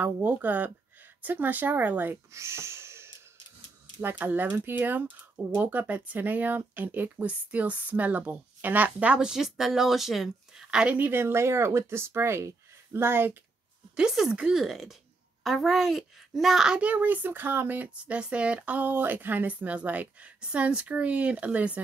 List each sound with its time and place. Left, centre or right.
0.0 s speech: right
2.3 s speech: right
4.0 s speech: right
9.2 s speech: centre
11.0 s speech: right
13.9 s speech: centre
16.8 s speech: right